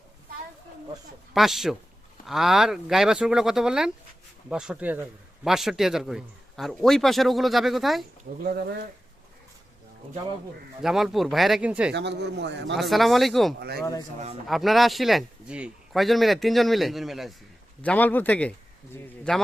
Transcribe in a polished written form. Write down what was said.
500। আর গাই বাছুরগুলো কত বললেন? 62,000 করে। 62,000 করে। আর ওই পাশের ওগুলো যাবে কোথায়? ওগুলো যাবে জামালপুর। জামালপুর। ভাইরা কিনছে? আসসালামু আলাইকুম। আপনারা আসছিলেন? জি। কয়জন মিলে? তিনজন মিলে? তিনজন মিলে আছি। জামালপুর থেকে?